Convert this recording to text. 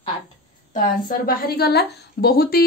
8। ତ ଆନ୍ସର ବାହାରିଗଲା। ବହୁତ।